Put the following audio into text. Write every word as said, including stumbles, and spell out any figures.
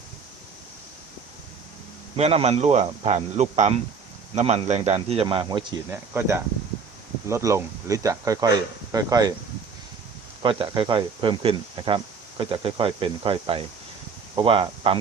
เมื่อน้ำมันรั่วผ่านลูกปั๊ม น้ำมันแรงดันที่จะมาหัวฉีดเนี่ยก็จะ ลดลงหรือจะค่อยๆค่อยๆก็จะค่อยๆเพิ่มขึ้นนะครับ ก็จะค่อยๆเป็นค่อยไป เพราะว่าปั๊ม